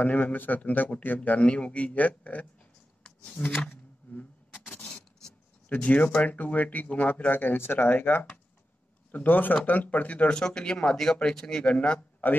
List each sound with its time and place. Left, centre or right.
0.0 s speech: left
1.4 s a man's voice: left
3.0 s a sound: left
4.1 s a sound: left
5.7 s speech: left
7.2 s speech: left
10.3 s speech: centre
12.2 s speech: left